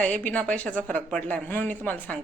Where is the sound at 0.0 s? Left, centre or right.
Left.